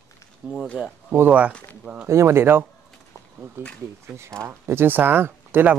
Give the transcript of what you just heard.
Mua rồi ạ. Mua rồi à? Vâng. Thế nhưng mà để đâu? Để trên xá. Để trên xá. Thế là.